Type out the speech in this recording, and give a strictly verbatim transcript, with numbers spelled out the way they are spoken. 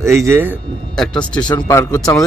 এই যে একটা স্টেশন পার করছে আমাদের।